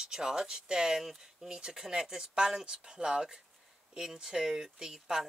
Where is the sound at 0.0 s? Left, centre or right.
Centre.